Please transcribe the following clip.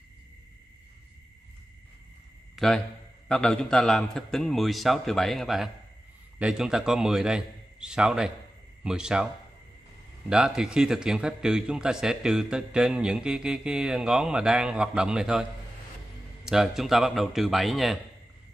Rồi, bắt đầu chúng ta làm phép tính 16 trừ 7 các bạn. Đây chúng ta có 10 đây, 6 đây, 16. Đó, thì khi thực hiện phép trừ chúng ta sẽ trừ trên những cái ngón mà đang hoạt động này thôi. Rồi, chúng ta bắt đầu trừ 7 nha.